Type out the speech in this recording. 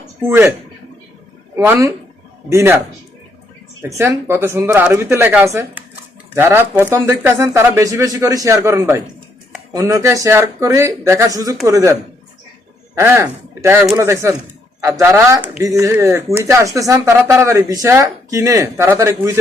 Kuwait 1 দিনার। দেখছেন কত সুন্দর আরবিতে লেখা আছে। যারা প্রথম দেখতে আছেন তারা বেশি বেশি করে শেয়ার করেন ভাই, অন্যকে শেয়ার করে দেখার সুযোগ করে দেন। হ্যাঁ, টাকাগুলো দেখছেন। আর যারা বিদেশে কুয়েতে আসতে চান তারা তাড়াতাড়ি ভিসা কিনে তাড়াতাড়ি কুয়েতে।